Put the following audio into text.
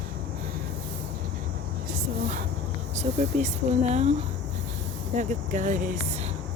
So, super peaceful ng dagat, guys.